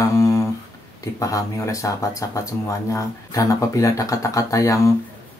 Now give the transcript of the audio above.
Dipahami oleh sahabat-sahabat semuanya. Dan apabila ada kata-kata yang